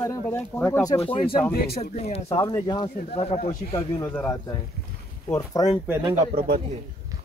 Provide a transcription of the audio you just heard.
बारे में बताएं, कौन कौन से पॉइंट्स हम देख सकते हैं यहाँ? सामने जहाँ से राकापोशी का व्यू नजर आता है और फ्रंट पे नंगा पर्वत है।